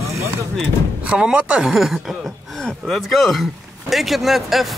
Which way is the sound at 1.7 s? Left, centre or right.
Centre.